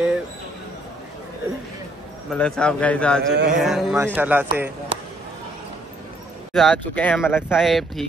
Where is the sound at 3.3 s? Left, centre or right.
Right.